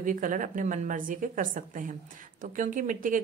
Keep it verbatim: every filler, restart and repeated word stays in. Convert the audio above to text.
भी कलर अपने मन मर्जी के कर सकते हैं। तो क्योंकि मिट्टी के।